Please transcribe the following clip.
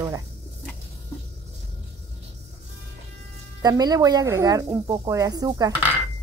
También le voy a agregar un poco de azúcar.